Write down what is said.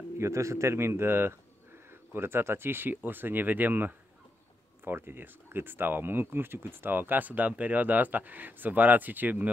Eu trebuie să termin de curățat aici și o să ne vedem foarte des. Cât stau am, nu știu cât stau acasă, dar în perioada asta să vă arăt și ce.